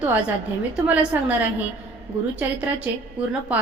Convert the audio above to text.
तो आज अध्याय मी तुम्हाला सांगणार आहे. गुरुचरित्राचे पूर्ण.